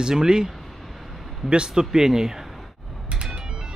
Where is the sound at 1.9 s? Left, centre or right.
Centre.